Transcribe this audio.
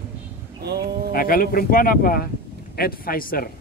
Oh. Nah, kalau perempuan apa? Advisor.